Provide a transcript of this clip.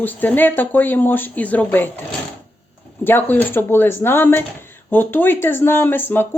Густини такої можеш і зробити. Дякую, що були з нами. Готуйте з нами, смакуйте.